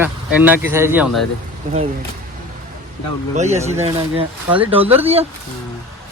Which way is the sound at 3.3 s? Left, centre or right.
Right.